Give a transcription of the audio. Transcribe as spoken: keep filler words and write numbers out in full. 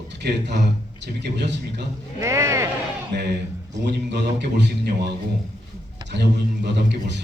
어떻게 다 재밌게 보셨습니까? 네. 네, 부모님과도 함께 볼 수 있는 영화고 자녀분과도 함께 볼 수.